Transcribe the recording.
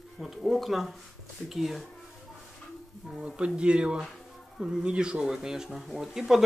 Вот окна такие, вот, под дерево. Ну, не дешевые, конечно. Вот. И под